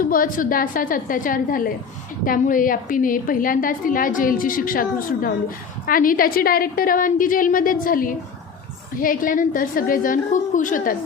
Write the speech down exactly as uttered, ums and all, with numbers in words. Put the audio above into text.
सोबत सुद्धा असाच अत्याचार झाला आहे. त्यामुळे याप्पीने पहिल्यांदाच तिला जेलची शिक्षा सुनावली आणि त्याची डायरेक्ट रवानगी जेलमध्येच झाली. हे ऐकल्यानंतर सगळेजण खूप खुश होतात.